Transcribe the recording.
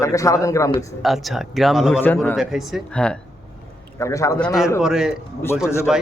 কালকে সারাদিন গ্রাম দেখছি। আচ্ছা, গ্রাম ঘুরছেন? ভালো ভালো গরু দেখাইছে। হ্যাঁ। কালকে সারাদিন না এরপরে বলছে যে ভাই।